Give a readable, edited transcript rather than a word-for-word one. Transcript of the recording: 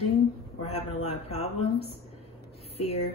Or having a lot of problems, fear.